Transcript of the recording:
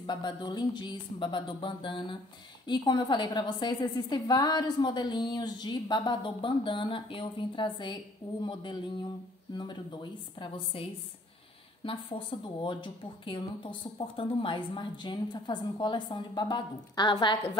Babador lindíssimo, babador bandana. E como eu falei pra vocês, existem vários modelinhos de babador bandana. Eu vim trazer o modelinho número 2 pra vocês, na força do ódio, porque eu não tô suportando mais. Marjane tá fazendo coleção de babador. Ah, vai.